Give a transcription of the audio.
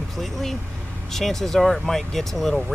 Completely, chances are it might get a little.